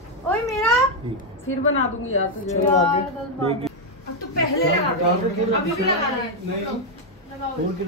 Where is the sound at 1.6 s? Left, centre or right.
Left.